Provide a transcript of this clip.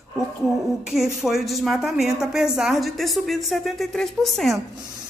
O que foi o desmatamento, apesar de ter subido 73%.